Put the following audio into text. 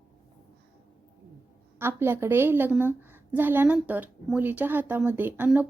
आपल्याकडे लग्न झाल्यानंतर मुलीच्या हातामध्ये अन्न.